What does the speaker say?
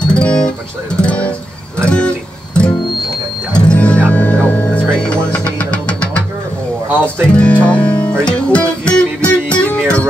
Much later than I thought it was. 9:15. Okay. Yeah. No, that's great. Do you want to stay a little bit longer, or? I'll stay. Tom, are you cool if you maybe give me a